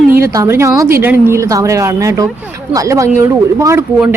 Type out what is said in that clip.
നീല താമര. ഞാൻ ആദ്യമായിട്ടാണ് നീല താമര കാണുന്നത് കേട്ടോ. നല്ല ഭംഗിയുണ്ട്, ഒരുപാട് പൂവുണ്ട്.